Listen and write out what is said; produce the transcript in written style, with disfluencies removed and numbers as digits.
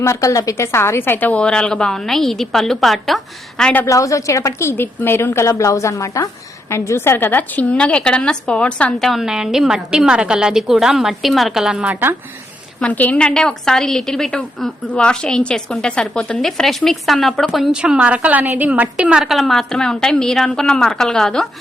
మరకలు తప్పితే సారీస్ అయితే ఓవరాల్ గా బాగున్నాయి. ఇది పళ్ళు part. And blouse వచ్చేటప్పటికి ఇది maroon colour blouse అనమాట. అండ్ చూసారు కదా, చిన్నగా ఎక్కడన్నా స్పాట్స్ అంతే ఉన్నాయండి, మట్టి మరకలు, అది కూడా మట్టి మరకలు అనమాట. మనకి ఏంటంటే ఒకసారి little bit wash చేయించేసుకుంటే సరిపోతుంది. ఫ్రెష్ మిక్స్ అన్నప్పుడు కొంచెం మరకలు అనేది మట్టి మరకలు మాత్రమే ఉంటాయి, మీరు అనుకున్న మరకలు కాదు.